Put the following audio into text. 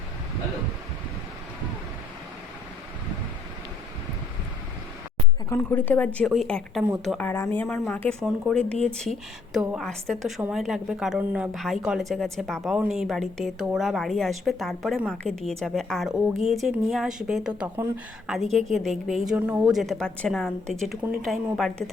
এখন ঘড়িতে বাজছে ওই একটা মতো, আর আমি আমার মাকে ফোন করে দিয়েছি, তো আসতে তো সময় লাগবে, কারণ ভাই কলেজে গেছে, বাবাও নেই বাড়িতে, তো ওরা বাড়ি আসবে তারপরে মাকে দিয়ে যাবে। আর ও গিয়ে যে নিয়ে আসবে তো তখন আদিকে কে দেখবে, এই জন্য ও যেতে পারছে না আনতে। যেটুকুনি টাইম ও বাড়িতে।